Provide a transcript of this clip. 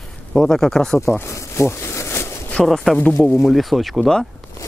Отака красота. О, що росте в дубовому лісочку, да?